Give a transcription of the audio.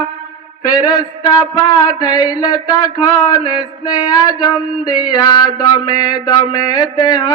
ফেরেশতা পাঠাইলে তখন ইসমে আজম দিয়া, দমে দমে।